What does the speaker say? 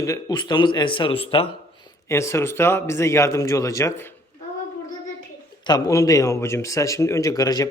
Ustamız Ensar Usta. Ensar Usta bize yardımcı olacak. Baba, burada da pil. Tamam, onu değil ama babacığım. Sen şimdi önce garaj.